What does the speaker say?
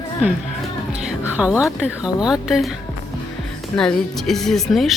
Халати, халати, навіть зі знижкою.